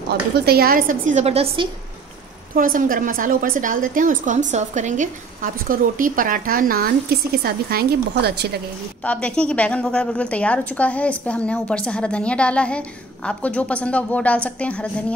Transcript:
और बिल्कुल तैयार है सब्ज़ी ज़बरदस्त सी। थोड़ा सा हम गरम मसाला ऊपर से डाल देते हैं और इसको हम सर्व करेंगे। आप इसको रोटी, पराठा, नान किसी के साथ भी खाएंगे, बहुत अच्छी लगेगी। तो आप देखें कि बैगन वगैरह बिल्कुल तैयार हो चुका है। इस पर हमने ऊपर से हरा धनिया डाला है। आपको जो पसंद हो वो डाल सकते हैं, हरा धनिया।